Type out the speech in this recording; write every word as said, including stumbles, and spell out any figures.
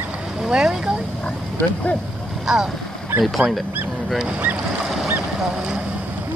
Where are we going? Going there. Oh. You point it. We're going. Going.